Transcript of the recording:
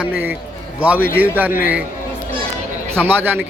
భావి జీవితాన్ని సమాజానికి.